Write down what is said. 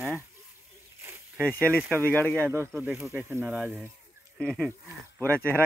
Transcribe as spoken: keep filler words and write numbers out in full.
हैं। फेशियल इसका बिगड़ गया है दोस्तों, देखो कैसे नाराज है। पूरा चेहरा।